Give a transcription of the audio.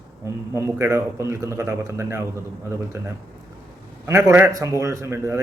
മമ്മൂക്കയുടെ ഒപ്പം നിൽക്കുന്ന കഥാപാത്രം തന്നെ ആവുന്നതും, അതുപോലെ തന്നെ അങ്ങനെ കുറേ സംഭവങ്ങൾ സിനിമയുണ്ട്.